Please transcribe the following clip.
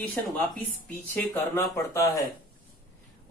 वापिस पीछे करना पड़ता है।